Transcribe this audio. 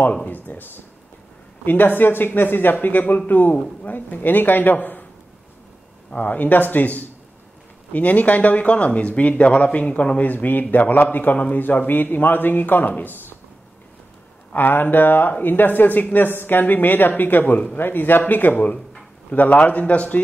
Business. Industrial sickness is applicable to, right, any kind of industries in any kind of economies, be it developing economies, be it developed economies, or be it emerging economies. And industrial sickness can be made applicable, right, is applicable to the large industries.